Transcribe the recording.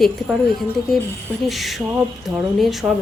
দেখতে পারো এখান থেকে মানে সব ধরনের সব।